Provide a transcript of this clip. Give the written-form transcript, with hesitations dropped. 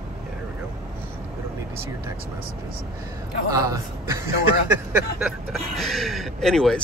Yeah, there we go. We don't need to see your text messages. Oh, Nora. Anyways.